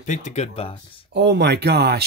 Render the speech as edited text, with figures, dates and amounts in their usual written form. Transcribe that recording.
Pick the good box. Oh my gosh.